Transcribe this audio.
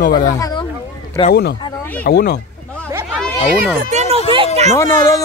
No, ¿verdad? 3 a 1. A 1. A 1. No, no, no.